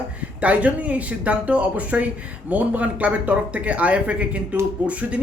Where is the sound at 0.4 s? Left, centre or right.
Right.